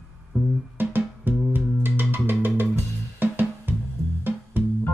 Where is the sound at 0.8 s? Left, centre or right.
Right.